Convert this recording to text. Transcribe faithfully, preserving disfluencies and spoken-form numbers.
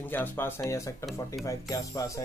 के आसपास हैं या सेक्टर पैंतालीस के आसपास हैं।